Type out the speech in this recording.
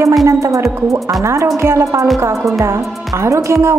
సాధ్యమైనంత వరకు అనారోగ్యాల పాలు కాకుండా ఆరోగ్యంగా.